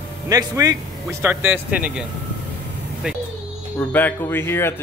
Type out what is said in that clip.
Next week, we start the S10 again. We're back over here at the